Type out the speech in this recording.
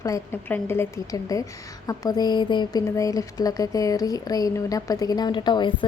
ഫ്ലാറ്റിന്റെ ഫ്രണ്ടിലെത്തിയിട്ടുണ്ട്. അപ്പോൾ ദേ പിന്നെ ദേ ലിഫ്റ്റിലൊക്കെ കയറി റെയിനുവിന് അപ്പോഴത്തേക്കിനും അവന്റെ ടോയ്സ്.